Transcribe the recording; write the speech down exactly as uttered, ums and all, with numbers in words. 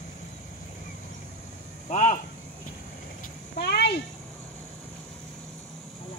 Pa! Bye!